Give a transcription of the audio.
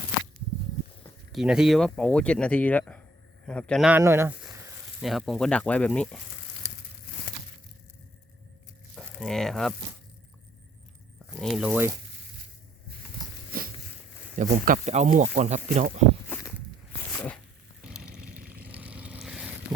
กี่นาทีแล้ววะโอ้7 นาทีแล้ว นะครับ จะนานหน่อยนะ เนี่ยครับผมก็ดักไว้แบบนี้ นี่ครับ นี่โรย เดี๋ยวผมกลับไปเอาหมวกก่อนครับพี่น้อง